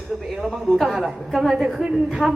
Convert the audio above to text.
ขึ้นไปเองแล้วมั้งดูท่าละ กำลังจะขึ้นถ้ำ